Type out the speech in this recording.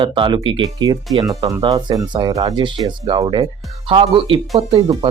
ತಾಲೂಕಿಗೆ ಕೀರ್ತಿಯನ್ನು ತಂದ ಸೆನ್ಸಾಯ್ ರಾಜೇಶ್ ಎಸ್ ಗಾವಡೆ ಹಾಗೂ 25.